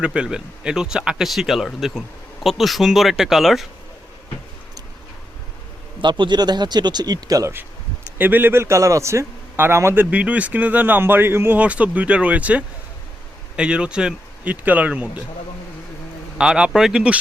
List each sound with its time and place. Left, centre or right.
0.0 s speech: centre
6.0 s speech: right
8.2 s a man's voice: right
16.4 s speech: centre